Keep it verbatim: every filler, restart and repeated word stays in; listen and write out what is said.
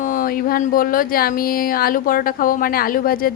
Ivan বললো যে আমি আলু পরোটা খাবো, মানে আলু ভাজা।